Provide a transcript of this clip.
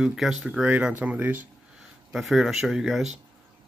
Guess the grade on some of these, but I figured I'll show you guys.